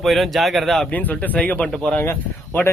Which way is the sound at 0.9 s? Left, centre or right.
Left.